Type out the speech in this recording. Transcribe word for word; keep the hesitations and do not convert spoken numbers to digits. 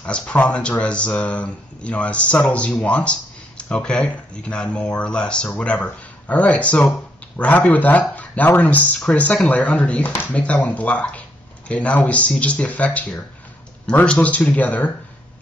as prominent or as, uh, you know, as subtle as you want. Okay, you can add more or less or whatever. All right, so we're happy with that. Now we're gonna create a second layer underneath, make that one black. Okay, now we see just the effect here. Merge those two together.